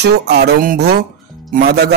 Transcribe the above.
আরম্ভ।